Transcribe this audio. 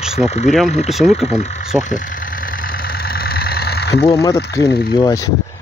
Чеснок уберем. Ну, то есть он выкопан, сохнет. Будем этот клин выбивать.